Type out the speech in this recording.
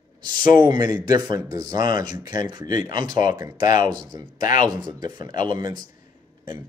So many different designs you can create. I'm talking thousands and thousands of different elements and